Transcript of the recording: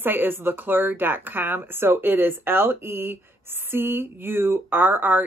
Site is lecurre.com. So it is LECURRE.